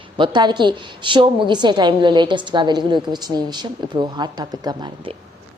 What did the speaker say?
మొత్తానికి షో ముగిసే టైంలో లేటెస్ట్ గా వెలుగులోకి వచ్చిన ఈ విషయం ఇప్పుడు హాట్ టాపిక్ గా మారింది.